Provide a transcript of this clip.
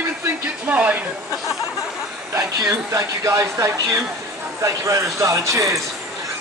Even think it's mine. Thank you guys, thank you. Thank you very much, darling. Cheers.